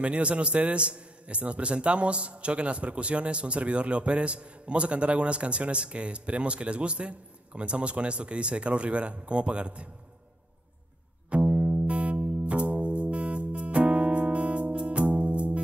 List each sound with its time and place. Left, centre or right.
0.0 s a man's voice: right
11.2 s music: right